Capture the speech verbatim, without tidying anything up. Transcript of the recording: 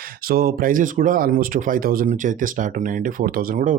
So prices కూడా almost five thousand నుంచి అయితే స్టార్ట్ ఉన్నాయండి. ఫోర్ థౌసండ్ కూడా.